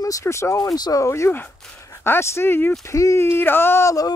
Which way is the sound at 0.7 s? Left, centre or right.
Left.